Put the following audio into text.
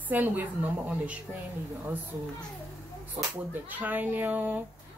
Sendwave number on the screen. You can also support the channel.